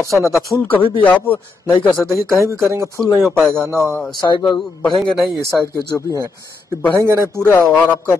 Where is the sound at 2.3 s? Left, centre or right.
Right.